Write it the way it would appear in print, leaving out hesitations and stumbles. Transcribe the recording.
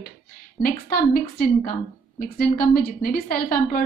Next था mixed income. Mixed income में जितने भी सेल्फ एम्प्लॉयड।